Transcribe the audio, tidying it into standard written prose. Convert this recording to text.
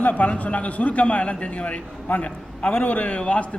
பலன் சொன்னாங்க. சுருக்கமாக எல்லாம் தெரிஞ்சுக்க மாதிரி வாங்க. அவர் ஒரு வாஸ்து.